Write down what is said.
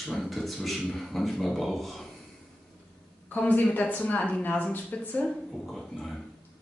Schwankt dazwischen, manchmal Bauch. Kommen Sie mit der Zunge an die Nasenspitze? Oh Gott, nein.